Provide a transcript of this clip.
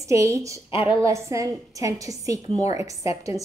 Stage, adolescent tend to seek more acceptance.